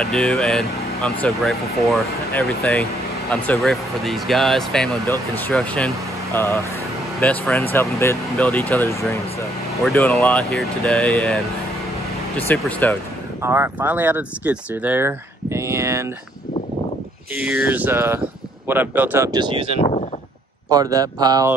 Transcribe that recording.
I do, and I'm so grateful for everything. I'm so grateful for these guys, Family Built Construction, best friends helping build each other's dreams. So we're doing a lot here today and just super stoked. All right, finally out of the skid steer there, and here's what I've built up just using part of that pile.